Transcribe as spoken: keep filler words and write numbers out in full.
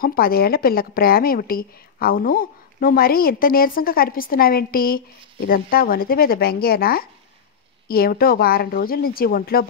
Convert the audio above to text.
పదేళ్ల పిల్లకు ప్రేమ ఏమిటి? అవును, నువ్వు మరీ ఇంత నీరసంగా కనిపిస్తున్నావేంటి? ఇదంతా వనిత మీద బెంగేనా ఏమిటో? వారం రోజుల నుంచి ఒంట్లో.